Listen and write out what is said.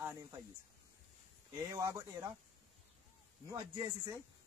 Aaneen fayyisa. Ee, waa godheera. Nu ajjeesise.